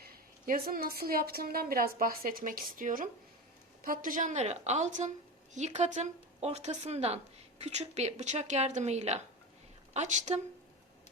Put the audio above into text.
Yazın nasıl yaptığımdan biraz bahsetmek istiyorum. Patlıcanları aldım, yıkadım, ortasından küçük bir bıçak yardımıyla açtım.